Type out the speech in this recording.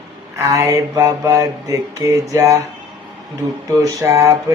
আয় বাবা দেখে যা, দুটো সাপ।